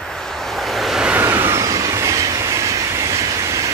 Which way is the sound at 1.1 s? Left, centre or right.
Right.